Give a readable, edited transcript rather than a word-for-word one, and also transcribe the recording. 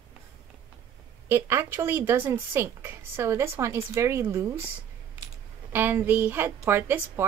It actually doesn't sink. So this one is very loose, and the head part, this part,